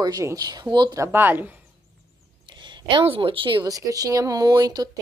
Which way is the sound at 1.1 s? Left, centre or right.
Right.